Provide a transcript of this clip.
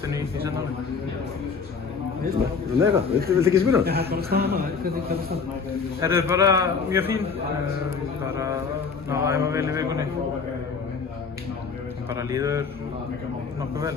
Í seinni hálfleik. Ertu með eitthvað? Viltu ekki spyrja hann? Já, það er bara staðan á það, hvernig er staðan? Herðu, bara mjög fín, bara ná að æfa vel í vikunni. Bara líður nokkuð vel.